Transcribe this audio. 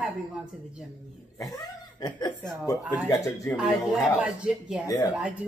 Haven't gone to the gym in years. So but you got your gym in your own house. Gym, yes, but I do.